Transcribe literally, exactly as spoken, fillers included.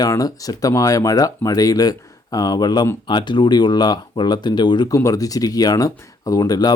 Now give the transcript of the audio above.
ആണ് ശക്തമായ മഴ. മഴയിൽ വെള്ളം ആറ്റിലൂടെയുള്ള വെള്ളത്തിന്റെ ഒഴുക്കും വർദ്ധിച്ചിരിക്കുകയാണ്. അതുകൊണ്ട് എല്ലാ.